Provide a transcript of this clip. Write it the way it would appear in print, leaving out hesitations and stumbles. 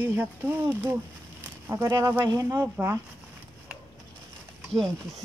Já tudo. Agora ela vai renovar. Gente,